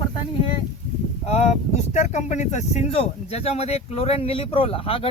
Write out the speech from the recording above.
वापरताना हे बुस्टर कंपनीचं सिंजो, ज्याच्यामध्ये क्लोरेन निलिप्रोल हा.